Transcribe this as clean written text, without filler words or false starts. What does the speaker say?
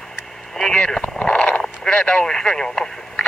逃げる。グライダーを後ろに落とす。